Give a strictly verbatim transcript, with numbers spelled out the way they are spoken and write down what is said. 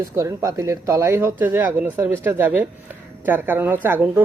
করেন, পাতিলের তলাই হচ্ছে যে আগুনের সার্ভিসটা যাবে, যার কারণ হচ্ছে আগুনটা।